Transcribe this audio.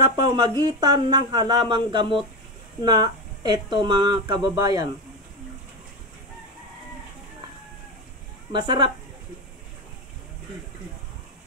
Sa pamamagitan ng halamang gamot na ito, mga kababayan. Masarap.